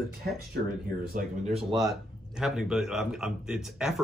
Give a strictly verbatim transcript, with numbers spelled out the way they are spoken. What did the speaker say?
The texture in here is like, I mean, there's a lot happening, but I'm, I'm, it's effort.